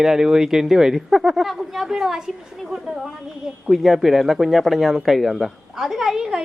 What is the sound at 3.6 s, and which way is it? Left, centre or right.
Speech, centre.